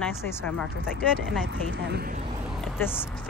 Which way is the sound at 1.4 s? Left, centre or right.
Right.